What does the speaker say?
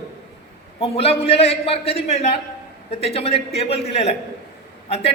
मग मुला मुलीला एक मार्क कधी मिळणार? तर त्याच्यामध्ये एक टेबल दिलेला आहे आणि त्या.